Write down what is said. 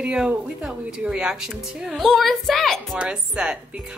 Video, we thought we would do a reaction to Morissette! Morissette, because